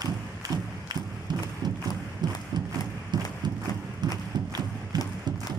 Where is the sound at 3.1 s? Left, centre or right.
Right.